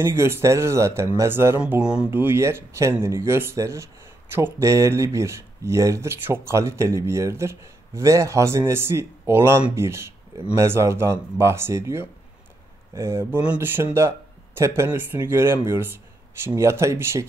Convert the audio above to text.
Gösterir zaten. Mezarın bulunduğu yer kendini gösterir. Çok değerli bir yerdir. Çok kaliteli bir yerdir. Ve hazinesi olan bir mezardan bahsediyor. Bunun dışında tepenin üstünü göremiyoruz. Şimdi yatay bir şekilde.